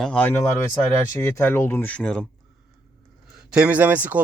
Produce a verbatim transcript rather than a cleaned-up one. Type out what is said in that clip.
Aynalar vesaire her şey yeterli olduğunu düşünüyorum. Temizlemesi kolay.